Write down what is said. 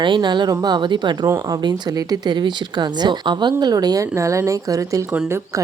மழையினால ரொம்ப அவதிப்படுறோம் அப்படின்னு சொல்லிட்டு தெரிவிச்சிருக்காங்க. ஸோ அவங்களுடைய நலனை கருத்தில் கொண்டு.